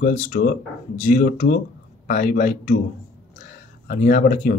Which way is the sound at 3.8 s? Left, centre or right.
Left.